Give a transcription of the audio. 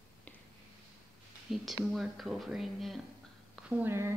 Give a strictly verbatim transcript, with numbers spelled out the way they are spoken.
Need some work over in that corner.